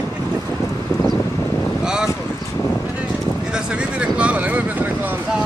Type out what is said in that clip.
Tako vidiš. I da se vidi reklama, nemoj bez reklame.